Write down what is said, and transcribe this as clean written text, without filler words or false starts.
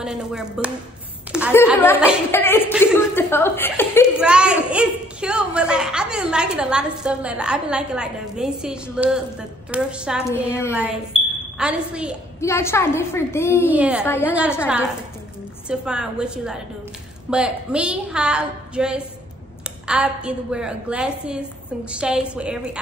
Wanting to wear boots. I been like, That is cute though. Right, it's cute, but like I've been liking a lot of stuff lately. I've been liking like the vintage look, the thrift shopping. Yes. Like honestly, you gotta try different things. like y'all Yeah, gotta try different things to find what you like to do. But me, how I dress, I either wear a glasses, some shades with every